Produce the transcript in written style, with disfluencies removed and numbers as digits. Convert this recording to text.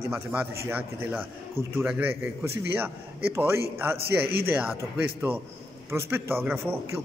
Matematici anche della cultura greca e così via, e poi si è ideato questo prospettografo.